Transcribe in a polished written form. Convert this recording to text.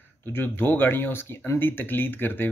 तो जो दो गाड़ियाँ उसकी अंधी तकलीद करते।